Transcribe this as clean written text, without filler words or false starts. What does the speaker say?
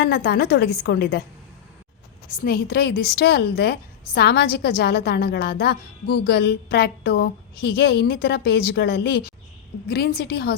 ತನ್ನ ತಾನು ತೊಡಗಿಸಿಕೊಂಡಿದೆ. ಸ್ನೇಹಿತರೆ, ಇದಿಷ್ಟೇ ಅಲ್ಲದೆ ಸಾಮಾಜಿಕ ಜಾಲತಾಣಗಳಾದ ಗೂಗಲ್, ಪ್ರಾಕ್ಟೋ ಹೀಗೆ ಇನ್ನಿತರ ಪೇಜ್ಗಳಲ್ಲಿ ಗ್ರೀನ್ ಸಿಟಿ.